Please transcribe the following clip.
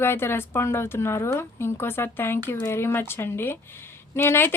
అయితే రెస్పాండ్ అవుతున్నారు. ఇంకోసారి thank you very much అండి. నేనైతే.